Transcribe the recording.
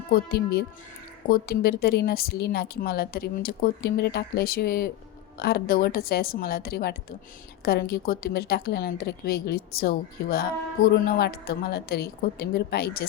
कोथिंबीर. कोथिंबीर तरी नसली ना की मला तरी म्हणजे कोथिंबीर टाकल्याशिवाय अर्धवटच आहे असं मला तरी वाटतं. कारण की कोथिंबीर टाकल्यानंतर एक वेगळीच चव किंवा पूर्ण वाटतं मला तरी. कोथिंबीर पाहिजे.